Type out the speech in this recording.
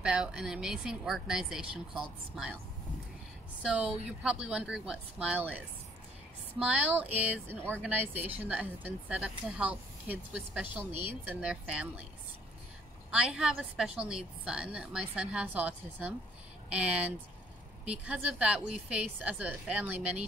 About an amazing organization called Smile. So you're probably wondering what Smile is. Smile is an organization that has been set up to help kids with special needs and their families. I have a special needs son. My son has autism, and because of that, we face as a family many